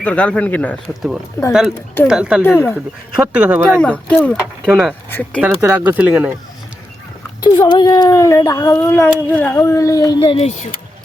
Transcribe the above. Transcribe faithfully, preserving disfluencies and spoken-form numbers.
তোর গার্লফ্রেন্ড কি না সত্যি বল। তাহলে তাহলে তাহলে কেউ না। delete করে দেবো। সত্যি কথা বল কেউ না। একদম। কেউ না। কেউ না? সত্যি। তাহলে তুই রাগ করছিলি কেন? তুই সবাইকে টাকা বলে, আমি টাকা বলে এই নিয়েছি।